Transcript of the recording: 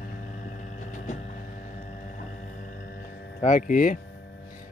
Tá aqui.